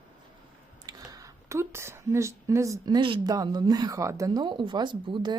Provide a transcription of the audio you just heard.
Тут неждано, негадано у вас буде.